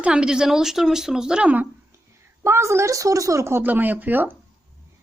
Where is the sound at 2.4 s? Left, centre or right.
Right.